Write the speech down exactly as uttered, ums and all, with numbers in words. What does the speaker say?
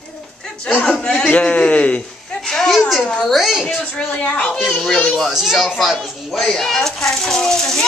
Good job, buddy. Yay! Good job. He did great. He was really out. He really was. His L five was way out. Okay, so he